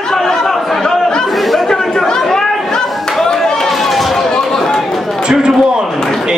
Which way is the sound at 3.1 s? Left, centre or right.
Centre.